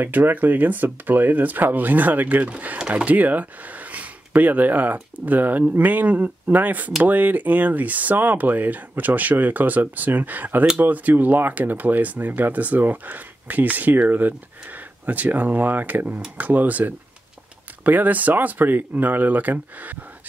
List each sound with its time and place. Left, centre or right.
0.0 s speech: right